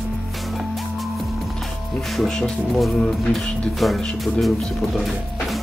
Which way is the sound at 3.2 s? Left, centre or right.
Centre.